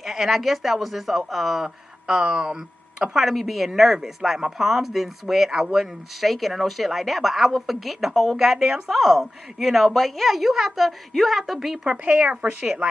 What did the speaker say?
And I guess that was just a part of me being nervous. Like, my palms didn't sweat. I wasn't shaking or no shit like that. But I would forget the whole goddamn song, you know. But yeah, you have to be prepared for shit.